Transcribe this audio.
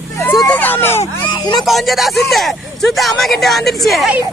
சுத்து சாமி, இன்னும் கொஞ்சம் தான் சுத்து சுத்து, அம்மா கிட்ட வந்துடுச்சு.